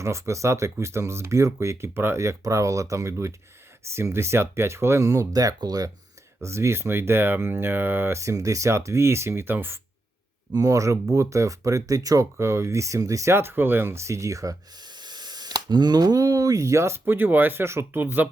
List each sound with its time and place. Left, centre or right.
0.0 s speech: right
6.4 s speech: right
10.5 s speech: right
13.3 s speech: right
14.8 s speech: right